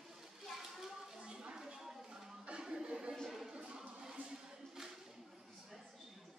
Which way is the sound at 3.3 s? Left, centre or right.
Centre.